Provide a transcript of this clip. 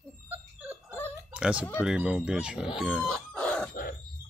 That's a pretty little bitch right there.